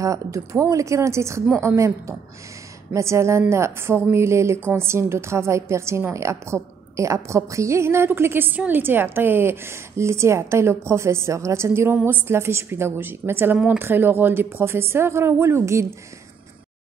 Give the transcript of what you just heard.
2 points، ولكن راه تيتخدموا en même temps. مثلا formuler les consignes de travail pertinentes et appropriées، هنا هذوك les questions اللي تيعطي le professeur راه تنديروهم وسط la fiche pédagogique. مثلا montrer le rôle du professeur راه هو le guide.